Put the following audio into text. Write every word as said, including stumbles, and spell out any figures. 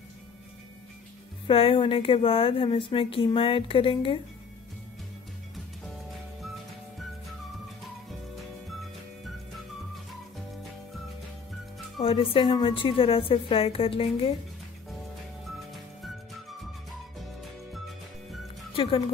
Fry होने के बाद हम इसमें कीमा ऐड करेंगे। और इसे हम अच्छी तरह से फ्राई कर लेंगे। चिकन को।